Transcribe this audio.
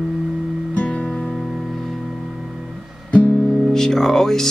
She always